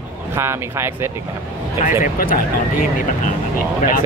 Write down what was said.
ค่ามีค่า access อีกไหมครับ ค่า accept ก็จ่ายตอนที่มีปัญหานะพี่เวลา